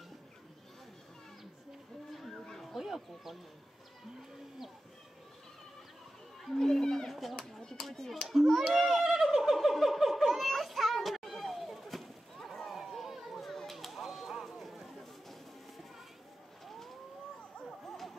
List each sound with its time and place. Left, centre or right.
2.6 s a sound: centre
6.6 s a sound: centre
7.1 s speech: centre
7.3 s speech: centre
8.3 s a child's voice: centre
8.7 s cat: centre
10.5 s children playing: centre
12.8 s a sound: centre
17.6 s music: centre